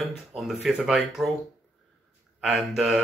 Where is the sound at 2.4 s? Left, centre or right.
Centre.